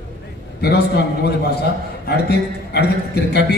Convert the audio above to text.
பெரோஸ்கான் முகமது பாஷா. அடுத்து திரு கபீர்.